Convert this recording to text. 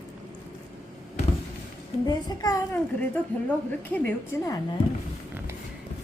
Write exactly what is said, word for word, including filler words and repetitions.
근데 색깔은 그래도 별로 그렇게 매웁지는 않아요.